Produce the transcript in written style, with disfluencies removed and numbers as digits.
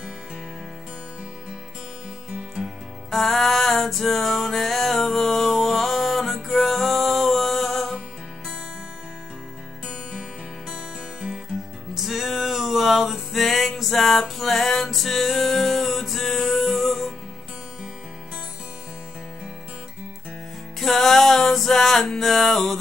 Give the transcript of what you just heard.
I don't ever wanna grow up. Do all the things I plan to do, 'cause I know.